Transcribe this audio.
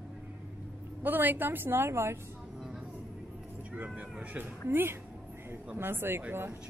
Bu da ayıklanmış nar var. Hiç güvenmiyorum böyle şeylere. Niye? Ayıklamış. Nasıl ayıklama? Ayıklamış.